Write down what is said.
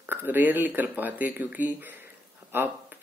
Rarely कर पाते हैं, क्योंकि आप।